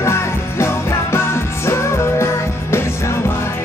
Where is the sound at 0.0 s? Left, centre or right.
Left.